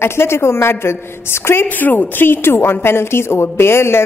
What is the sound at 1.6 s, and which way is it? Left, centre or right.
A woman's voice, left.